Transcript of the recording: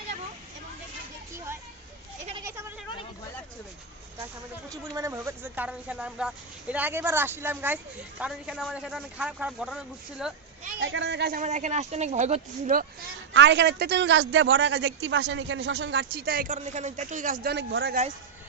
যাবো এবং দেখবো যে কি হয় এখানে। গাইস, আমাদের অনেক ভয় লাগছে ভাই। গাইস, আমাদের প্রচুর পরিমাণে ভয় করতেছে, কারণ এখানে আমরা এটা আগেবার আসছিলাম গাইস, কারণ এখানে আমাদের সাথে অনেক খারাপ খারাপ ঘটনা ঘটছিল। এই কারণে গাইস, আমাদের এখানে আসতে অনেক ভয় করতেছিল। আর এখানে তেঁতুল গাছ দিয়ে ভরা গাছ দেখতেই পাচ্ছেন, এখানে শ্মশান ঘাট চিতা, এই কারণে এখানে তেঁতুল গাছ দিয়ে অনেক ভরা গাছ।